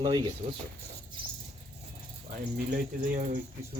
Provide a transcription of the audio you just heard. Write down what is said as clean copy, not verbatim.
হয়ে গেছে, বুঝছো? আমি মিলাইতে যাই কিছু।